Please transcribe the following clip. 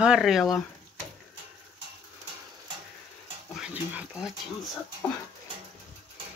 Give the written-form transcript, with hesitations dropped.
Горело. Ой, где мое полотенце?